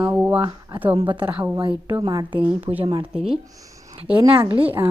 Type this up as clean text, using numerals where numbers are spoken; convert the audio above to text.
ಹೂವು ಅಥವಾ 9 ತರಹ ಹೂವು ಇಟ್ಟು ಮಾಡ್ತೀನಿ, ಪೂಜೆ ಮಾಡ್ತೀವಿ. ಏನೇ ಆಗಲಿ.